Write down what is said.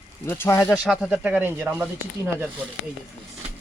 এগুলো 6000 7000 টাকা রেঞ্জের, আমরা দিচ্ছি 3000 করে। এই যে।